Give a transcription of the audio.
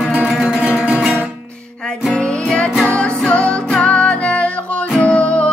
هدية سلطان القلوب.